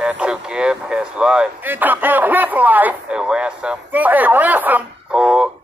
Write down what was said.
And to give his life. And to give his life. A ransom. For a ransom. For